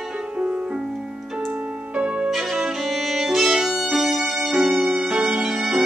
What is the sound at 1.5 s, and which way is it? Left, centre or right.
Music, right.